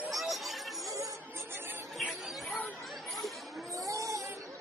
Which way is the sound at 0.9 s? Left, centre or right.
Right.